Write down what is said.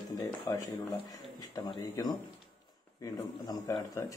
ഭാഷയിലുള്ള ഇഷ്ടമറിയിക്കുന്നു. വീണ്ടും നമുക്ക് അടുത്ത.